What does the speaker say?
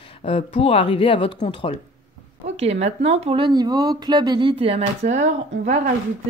pour arriver à votre contrôle. Ok, maintenant pour le niveau club élite et amateur, on va rajouter